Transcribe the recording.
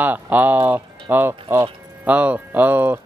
Oh, oh, oh, oh, oh.